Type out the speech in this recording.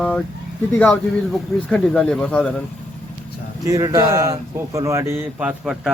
किती गावची वीज खंडित झाली आहे बा साधारण? तिरडा, कोकणवाडी, पाचपट्टा.